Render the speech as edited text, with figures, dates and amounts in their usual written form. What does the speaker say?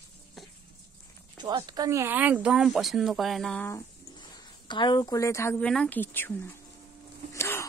চটকানি একদম পছন্দ করে না, কারোর কোলে থাকবে না, কিচ্ছু না।